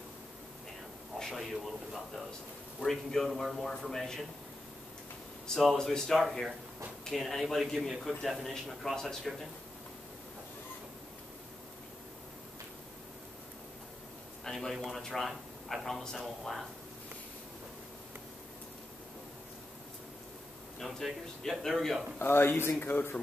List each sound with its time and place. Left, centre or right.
1.2 s a man's voice: centre
5.5 s a man's voice: centre
14.4 s a man's voice: centre
20.8 s speech: centre
22.2 s speech: left